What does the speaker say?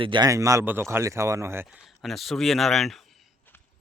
અહીંયા માલ બધો ખાલી થવાનો છે અને સૂર્યનારાયણ.